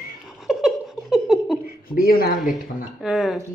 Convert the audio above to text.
బియ్యం నానబెట్టుకున్నా.